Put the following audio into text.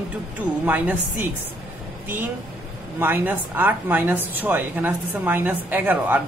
Into 2 minus 6, 3 minus 8 minus 6, এখানে আসতেছে minus 11। আর।